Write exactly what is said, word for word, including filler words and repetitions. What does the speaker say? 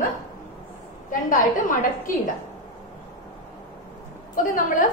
രണ്ടായിട്ട് മടക്കിയിടാം. അപ്പൊ ഇത് നമ്മള്.